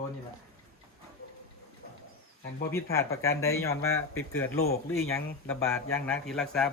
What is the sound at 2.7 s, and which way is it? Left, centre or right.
Speech, centre.